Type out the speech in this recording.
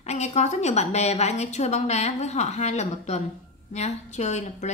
Anh ấy có rất nhiều bạn bè và anh ấy chơi bóng đá với họ hai lần một tuần nhá. Chơi là play.